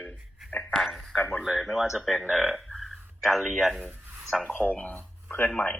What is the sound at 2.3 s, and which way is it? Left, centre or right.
Burping, centre.